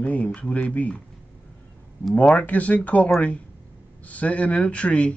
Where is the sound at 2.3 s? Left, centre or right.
Left.